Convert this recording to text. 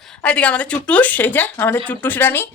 আর এদিকে আমাদের চুট্টুস, এই যে আমাদের চুট্টুস রানী।